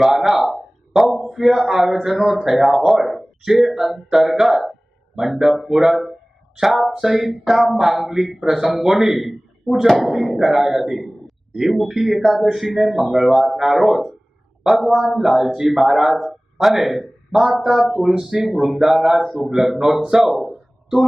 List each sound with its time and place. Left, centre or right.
0.2 s a man's voice: centre